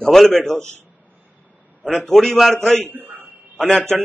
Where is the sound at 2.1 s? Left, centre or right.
Centre.